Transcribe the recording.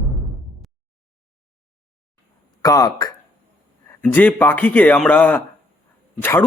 কাক, যে পাখিকে আমরা ঝাড়ু।